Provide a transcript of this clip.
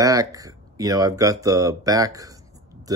Back, you know, I've got the back,